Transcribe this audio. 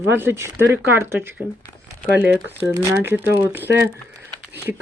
24 карточки колекції. Значить, оце всі.